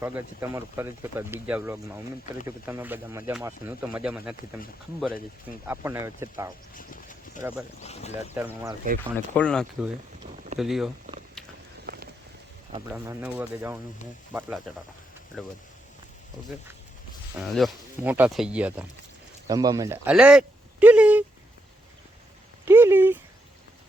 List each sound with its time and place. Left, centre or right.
0.0 s speech: centre
6.7 s a sound: left
7.8 s speech: left
8.4 s speech: centre
9.0 s speech: centre
12.9 s speech: centre
17.3 s speech: centre
22.6 s speech: centre